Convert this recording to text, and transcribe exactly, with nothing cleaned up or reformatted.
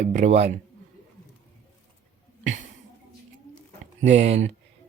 Everyone. Then,